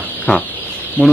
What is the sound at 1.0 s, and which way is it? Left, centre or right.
Speech, centre.